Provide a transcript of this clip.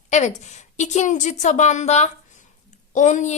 Evet, ikinci tabanda 17.